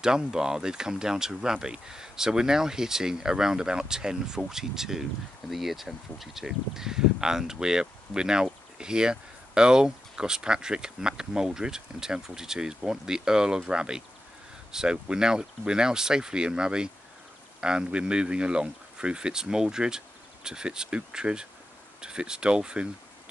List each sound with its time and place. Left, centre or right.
0.0 s speech: centre